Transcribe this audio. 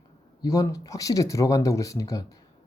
이건 확실히 들어간다고 그랬으니까.